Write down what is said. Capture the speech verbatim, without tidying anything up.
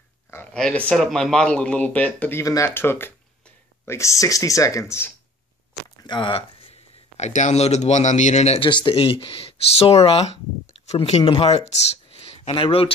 Uh, I had to set up my model a little bit, but even that took like sixty seconds. Uh, I downloaded one on the internet, just a Sora from Kingdom Hearts, and I wrote